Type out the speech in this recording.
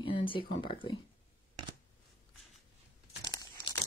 And then Saquon Barkley.